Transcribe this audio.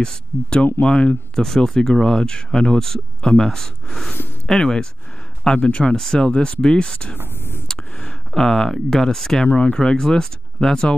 Don't mind the filthy garage. I know it's a mess. Anyways, I've been trying to sell this beast. Got a scammer on Craigslist. That's all.